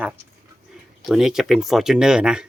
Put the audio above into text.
ครับ ตัวนี้จะเป็น Fortuner นะ